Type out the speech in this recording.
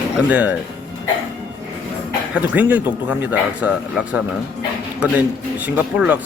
근데 하여튼 굉장히 독특합니다. 락사는. 근데 싱가포르 락사.